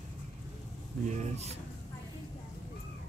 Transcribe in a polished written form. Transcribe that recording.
Yes.